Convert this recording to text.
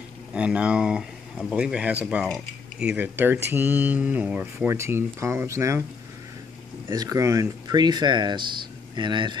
And now I believe it has about either 13 or 14 polyps now. It's growing pretty fast, and I've